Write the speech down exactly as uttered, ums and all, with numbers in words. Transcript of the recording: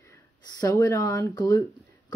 Sew it on, glue,